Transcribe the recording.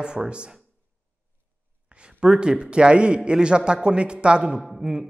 Força. Por quê? Porque aí ele já está conectado.